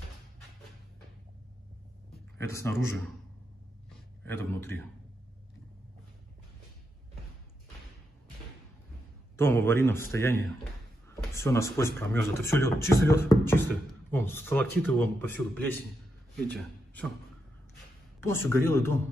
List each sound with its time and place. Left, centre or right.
2.3 s speech: centre
4.3 s speech: centre
9.4 s a man's voice: centre
18.2 s speech: centre